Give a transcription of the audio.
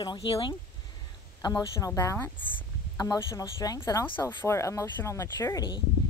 Healing, emotional balance, emotional strength, and also for emotional maturity.